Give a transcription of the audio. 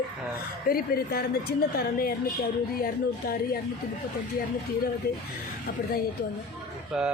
பெரிய பெரிய தார் இருந்தால், சின்ன தார் இருந்தால் 260, 200 தார், 235, 220 அப்படி தான் ஏற்றுவாங்க. இப்போ.